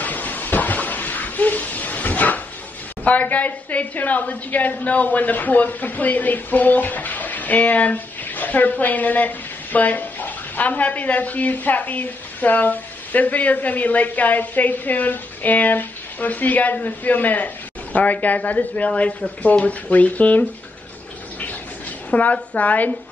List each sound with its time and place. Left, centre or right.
0.0 s a sound: left
3.0 s a woman's voice: left
22.1 s a woman's voice: left